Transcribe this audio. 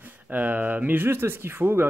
Mais juste ce qu'il faut.